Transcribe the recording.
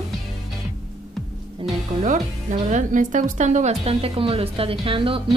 En el color, la verdad me está gustando bastante cómo lo está dejando.